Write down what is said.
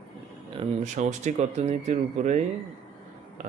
সামষ্টিক অর্থনীতির উপরেই।